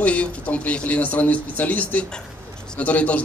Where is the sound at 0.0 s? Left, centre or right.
Centre.